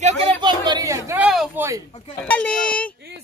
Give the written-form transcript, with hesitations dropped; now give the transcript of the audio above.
Kere boy, Maria, girl or boy? Ali.